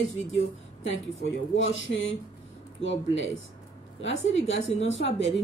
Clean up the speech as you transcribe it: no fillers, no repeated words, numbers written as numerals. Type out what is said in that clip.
Video. Thank you for your watching. God bless. Grazie ragazzi, il nostro.